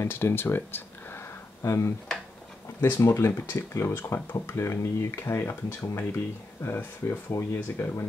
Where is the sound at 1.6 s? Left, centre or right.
Left.